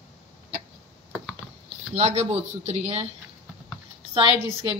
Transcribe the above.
लागे बहुत सुथरी है, साइज इसके।